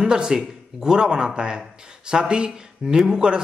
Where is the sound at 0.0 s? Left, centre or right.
Centre.